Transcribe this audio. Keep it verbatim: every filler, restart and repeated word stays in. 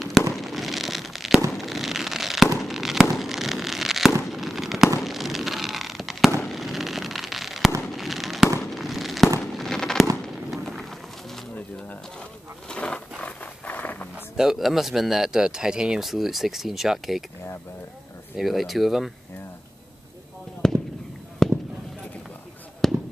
How do they do that? That, that must have been that uh, titanium salute sixteen shot cake. Yeah, but maybe like two of them. Yeah. Cake in a box.